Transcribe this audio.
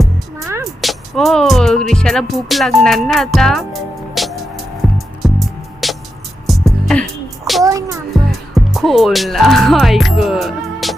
हो, ग्रीशाला भूक लागणार ना आता. खोल ना, ऐक.